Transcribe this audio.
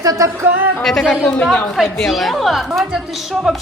Это такая... я Это как у меня так вот белая. Хотела. Катя, ты что вообще?